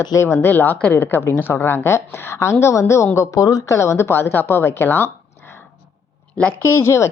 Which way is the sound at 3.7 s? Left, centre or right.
Left.